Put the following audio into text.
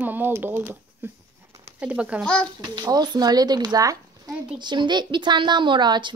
Tamam, oldu oldu. Hadi bakalım. Olsun. Olsun, öyle de güzel. Hadi. Şimdi bir tane daha mor ağaç.